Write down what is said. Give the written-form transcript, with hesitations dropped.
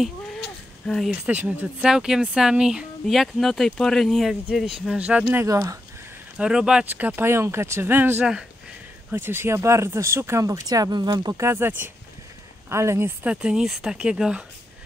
Jesteśmy tu całkiem sami. Jak do tej pory nie widzieliśmy żadnego robaczka, pająka czy węża. Chociaż ja bardzo szukam, bo chciałabym wam pokazać, ale niestety nic takiego.